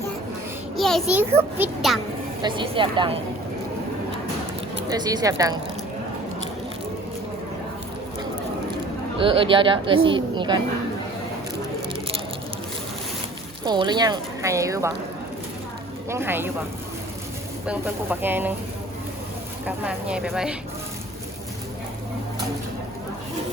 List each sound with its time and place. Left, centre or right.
0.8 s a child's voice: centre
2.4 s a woman's voice: centre
4.8 s a woman's voice: centre
9.1 s a woman's voice: centre
13.7 s a woman's voice: centre
16.0 s a woman's voice: centre
17.7 s a child's voice: centre
19.6 s a child's voice: centre